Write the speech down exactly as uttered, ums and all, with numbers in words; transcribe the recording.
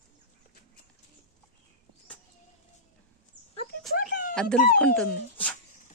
అది దులుపుకుంటుంది.